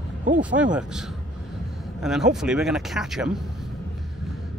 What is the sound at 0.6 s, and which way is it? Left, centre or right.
Speech, centre.